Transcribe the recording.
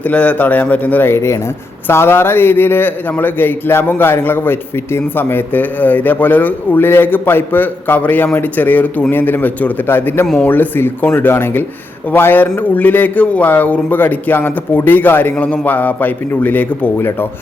തടയാൻ പറ്റുന്ന ഒരു ഐഡിയയാണ്. സാധാരണ രീതിയിൽ നമ്മൾ ഗേറ്റ് ലാമ്പും കാര്യങ്ങളൊക്കെ ഫിറ്റ് ചെയ്യുന്ന സമയത്ത് ഇതേപോലെ ഒരു ഉള്ളിലേക്ക് പൈപ്പ് കവർ ചെയ്യാൻ വേണ്ടി ചെറിയൊരു തുണി എന്തെങ്കിലും വെച്ച് കൊടുത്തിട്ട് അതിന്റെ മുകളിൽ സിലിക്കോൺ ഇടുകയാണെങ്കിൽ വയറിന്റെ ഉള്ളിലേക്ക് ഉറുമ്പ് കടിക്കുക അങ്ങനത്തെ പൊടി കാര്യങ്ങളൊന്നും പൈപ്പിന്റെ ഉള്ളിലേക്ക് പോകില്ല കേട്ടോ.